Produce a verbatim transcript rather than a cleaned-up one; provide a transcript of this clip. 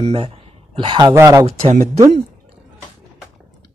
الحضارة والتمدن.